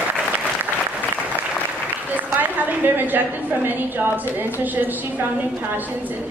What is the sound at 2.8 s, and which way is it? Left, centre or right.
A woman's voice, right.